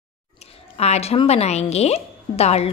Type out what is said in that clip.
आज हम बनाएंगे दाल।